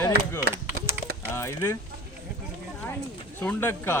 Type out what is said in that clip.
Very good. இது சுண்டக்காய்.